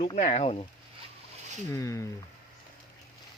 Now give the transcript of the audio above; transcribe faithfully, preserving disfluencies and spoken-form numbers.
ลูกหน้าเฮานี่ อืม